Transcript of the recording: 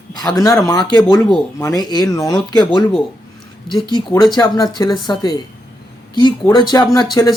ভাগনার মাকে বলবো, মানে এর ননদকে বলবো যে কি করেছে আপনার ছেলের সাথে, কি করেছে আপনার ছেলের।